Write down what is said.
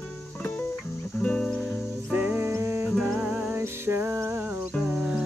Then I shall bow.